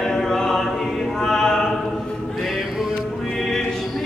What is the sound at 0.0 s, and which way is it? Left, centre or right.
Choir, centre.